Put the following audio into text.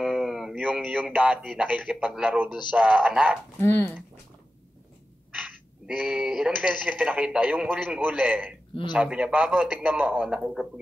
Yung daddy nakikipaglaro dun sa anak. Di ilang beses niya pinakita, yung huling-huli. Sabi niya, "Baba, tignan mo, oh, nakikipag